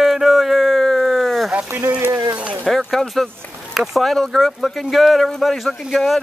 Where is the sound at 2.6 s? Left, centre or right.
Centre.